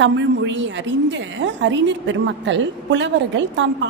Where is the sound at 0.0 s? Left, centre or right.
Right.